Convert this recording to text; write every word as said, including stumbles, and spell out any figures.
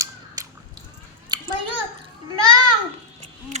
Long.